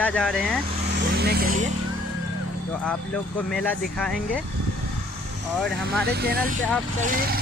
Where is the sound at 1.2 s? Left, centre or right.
Right.